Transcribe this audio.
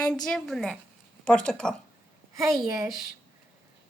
Bence bu ne? Portakal. Hayır.